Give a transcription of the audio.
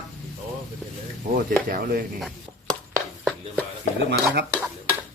โอ้เป็นเลย โอ้เจ๋วๆเลยนี่ กลิ่นเริ่มมาแล้ว กลิ่นเริ่มมาแล้วครับ เริ่มมา